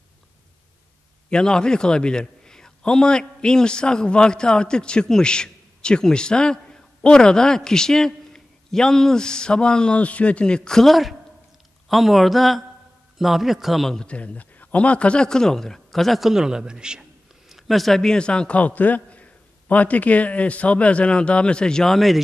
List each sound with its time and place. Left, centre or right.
1.3 s a man's voice: centre
14.0 s a man's voice: centre